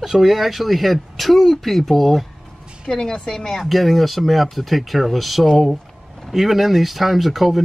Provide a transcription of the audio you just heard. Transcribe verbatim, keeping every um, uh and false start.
So we actually had two people Getting us a map. Getting us a map to take care of us. So even in these times of COVID.